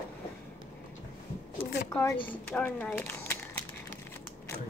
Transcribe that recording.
The cards are nice.